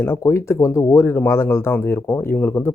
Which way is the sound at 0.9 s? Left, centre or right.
Left.